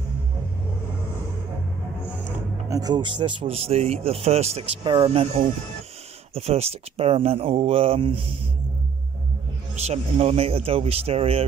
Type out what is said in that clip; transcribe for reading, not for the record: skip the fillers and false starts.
And of course, this was the first experimental 70mm Dolby stereo.